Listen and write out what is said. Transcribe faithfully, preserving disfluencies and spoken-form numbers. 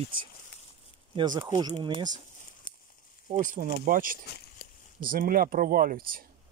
Я заходжу вниз. Ось воно, бачите, земля провалюється.